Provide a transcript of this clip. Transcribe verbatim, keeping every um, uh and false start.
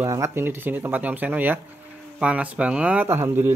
Banget ini di sini tempatnya Om Seno ya. Panas banget, alhamdulillah.